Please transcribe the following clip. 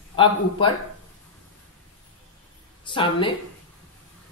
अब ऊपर सामने।